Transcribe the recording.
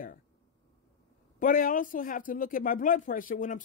But I also have to look at my blood pressure when I'm